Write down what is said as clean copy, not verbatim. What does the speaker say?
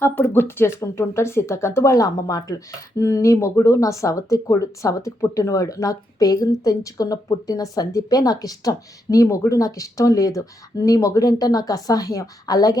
అప్పుడు గుర్తు చేసుకుంటుంటాడు సీతాకాంత్ వాళ్ళ అమ్మ మాటలు. నీ మొగుడు నా సవతికి పుట్టినవాడు, నాకు పేగును తెంచుకున్న పుట్టిన సందీపే నాకు ఇష్టం, నీ మొగుడు నాకు ఇష్టం లేదు, నీ మొగుడంటే నాకు అసహ్యం, అలాగే.